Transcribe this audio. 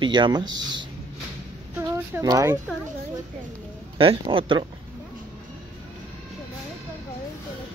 Pijamas. No hay. ¿Eh? Otro.